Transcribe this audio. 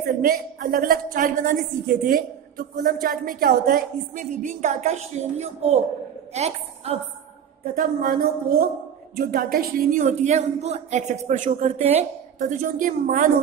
में अलग अलग चार्ट बनाने सीखे थे। तो कॉलम चार्ट में क्या होता है, इसमें विभिन्न डाटा श्रेणियों को एक्स अक्ष तथा मानों को, जो डाटा श्रेणी होती है उनको एक्स अक्ष पर शो करते हैं तथा जो उनके मान।